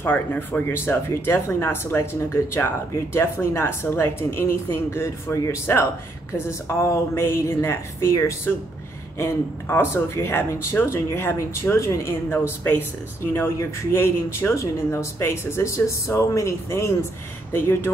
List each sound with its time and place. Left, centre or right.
0.0 s speech: left